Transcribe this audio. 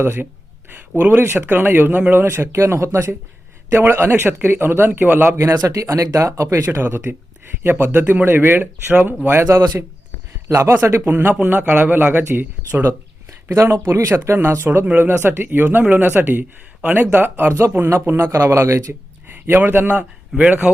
असे. उर्वरित शेतकऱ्यांना योजना मिळवणे शक्य न होत नसे. त्यामुळे अनेक शेतकरी अनुदान किंवा लाभ घेण्यासाठी अनेकदा अपयशी ठरत होते. या पद्धतीमुळे वेळ, श्रम वाया जात असे. लाभासाठी पुन्हा पुन्हा काढाव्या लागायची सोडत. मित्रांनो, पूर्वी शेतकऱ्यांना सोडत मिळवण्यासाठी, योजना मिळवण्यासाठी अनेकदा अर्ज पुन्हा पुन्हा करावा लागायचे. यामुळे त्यांना वेळ खाऊ.